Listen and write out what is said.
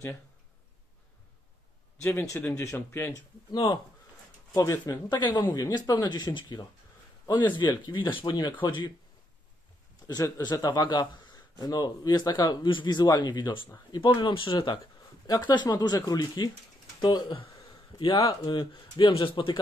Nie? 9,75, no powiedzmy, no tak jak wam mówiłem, niespełna 10 kilo. On jest wielki, widać po nim, jak chodzi, że ta waga no, jest taka już wizualnie widoczna. I powiem wam szczerze tak, jak ktoś ma duże króliki, to ja wiem, że spotykam.